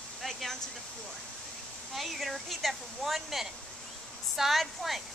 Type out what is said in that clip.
Back down to the floor. Okay, you're going to repeat that for 1 minute. Side plank.